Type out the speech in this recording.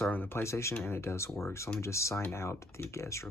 Starting the PlayStation, and it does work. So let me just sign out the guest.